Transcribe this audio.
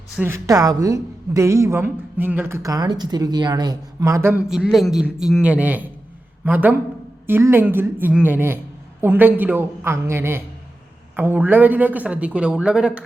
സൃഷ്ടാവ് ദൈവം നിങ്ങൾക്ക് കാണിച്ചു തരികയാണ്. മതം ഇല്ലെങ്കിൽ ഇങ്ങനെ, മതം ഇല്ലെങ്കിൽ ഇങ്ങനെ, ഉണ്ടെങ്കിലോ അങ്ങനെ. അപ്പോൾ ഉള്ളവരിലേക്ക് ശ്രദ്ധിക്കൂല, ഉള്ളവരെ.